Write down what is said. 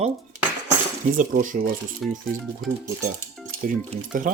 І запрошую вас у свою Facebook-групу та сторінку Instagram.